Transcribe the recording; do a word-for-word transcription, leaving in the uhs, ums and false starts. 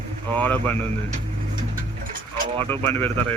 Auto బండి ఉంది. ఆ ఆటో బండి పెడతారు.